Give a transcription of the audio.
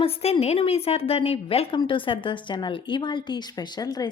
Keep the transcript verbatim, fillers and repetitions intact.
నమస్తే, నేను మీ శారదాని. Welcome to Sharada's channel. ఇవాల్టి స్పెషల్.